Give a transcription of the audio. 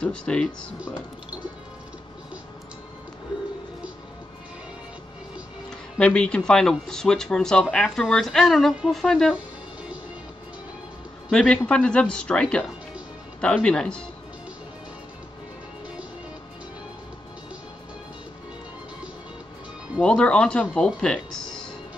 Of states, but maybe he can find a switch for himself afterwards. I don't know. We'll find out. Maybe I can find a Zebstrika. That would be nice. Walder onto Vulpix.